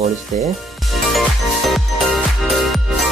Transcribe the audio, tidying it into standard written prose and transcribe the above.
పోలిస్తే.